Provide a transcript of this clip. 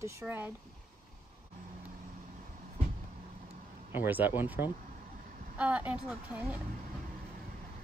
To shred. And where's that one from? Antelope Canyon.